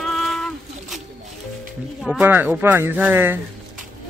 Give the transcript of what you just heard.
오빠랑 인사해.